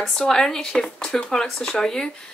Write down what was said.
Drugstore. I only actually have two products to show you.